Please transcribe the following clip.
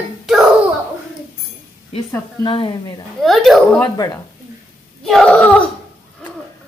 ये सपना है मेरा बहुत बड़ा।